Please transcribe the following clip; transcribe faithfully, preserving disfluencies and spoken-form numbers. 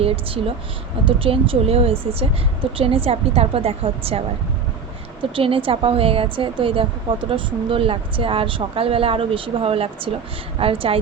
Late ছিল। তো train চলেও এসেছে, তো ট্রেনে চাপি, তারপর দেখা হচ্ছে আবার। তো ট্রেনে চাপা হয়ে গেছে। তো এই দেখো কতটা সুন্দর লাগছে, আর সকালবেলা আরও বেশি ভালো লাগছিল। আর চাই।